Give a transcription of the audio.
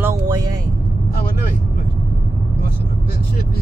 Long way, eh? Oh, well, Louis, look. Nice. That's it.